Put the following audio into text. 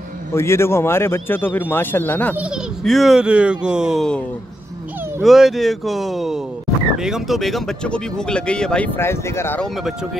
और ये देखो हमारे बच्चे तो फिर माशाल्लाह ना, ये देखो, ये देखो। बेगम तो बेगम, बच्चों को भी भूख लग गई है भाई। फ्राइज लेकर आ रहा हूँ मैं बच्चों के।